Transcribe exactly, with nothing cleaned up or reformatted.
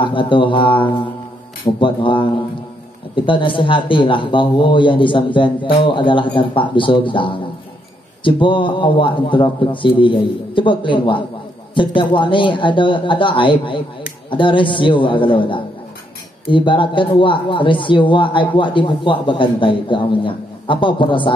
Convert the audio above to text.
Atau hang, ngumpet hang. Kita nasihatilah bahawa yang disampaikan tu adalah dampak dosa gedang. Cuba awak introspeksi diri. Cuba clean wak. Setiap wak ni ada ada aib, ada rasio wak kalau tak. Ibaratkan wak rasio wak aib wak dibuka bakantai itu amannya. Apa perasaan?